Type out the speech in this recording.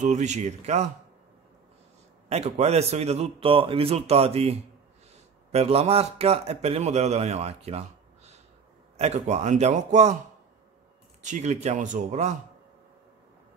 Su ricerca. Ecco qua, adesso vi do tutti i risultati per la marca e per il modello della mia macchina. Ecco qua, andiamo qua, ci clicchiamo sopra.